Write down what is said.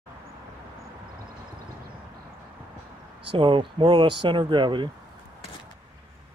So more or less center of gravity.